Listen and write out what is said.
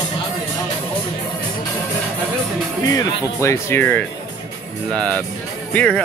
Beautiful place here at La Beer.